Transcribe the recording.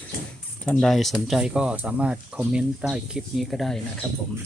ท่านใดสนใจก็สามารถคอมเมนต์ใต้คลิปนี้ก็ได้นะครับผม